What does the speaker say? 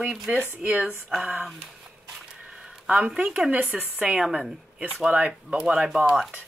Believe this is, I'm thinking this is salmon is what I bought.